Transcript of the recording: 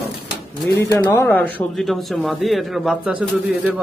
মিলিটা নর আর সবজিটা হচ্ছে মাদি। এটা বাচ্চা আছে, যদি এদের।